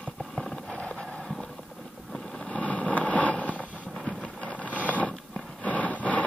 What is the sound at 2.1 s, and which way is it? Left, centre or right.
Vehicle, centre.